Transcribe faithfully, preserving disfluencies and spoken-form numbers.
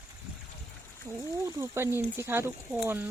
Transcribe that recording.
โอ้ดูปลานิลสิคะทุกคน